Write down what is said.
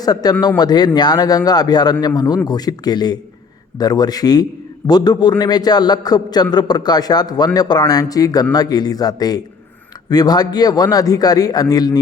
97मध्ये ज्ञानगंगा अभयारण्य म्हणून घोषित केले. दरवर्षी बुद्ध पौर्णिमेच्या लख चंद्रप्रकाशात वन्य प्राण्यांची गणना केली जाते. विभागीय वन अधिकारी अनिल.